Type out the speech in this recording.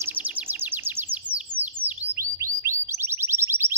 (no speech)